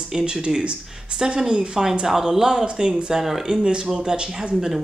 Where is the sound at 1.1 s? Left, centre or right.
Right.